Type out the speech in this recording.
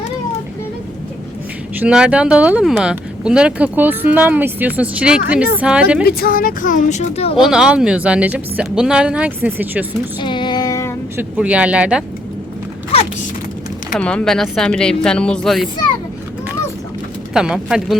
Şunlardan da alalım mı? Bunların kakaosundan mı istiyorsunuz? Çilekli mi, sade mi? Bir tane kalmış, o da Onu almıyoruz anneciğim. Bunlardan hangisini seçiyorsunuz? Süt burgerlerden. Tamam, ben Asel Mire'ye bir tane muzlu alayım. Sarı. Muzlu. Tamam, hadi bunu.